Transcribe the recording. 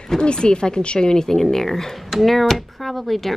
Let me see if I can show you anything in there. No, I probably don't.